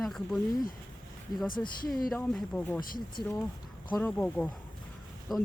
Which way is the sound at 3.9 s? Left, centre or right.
Centre.